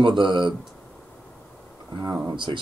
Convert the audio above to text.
Of the, I don't say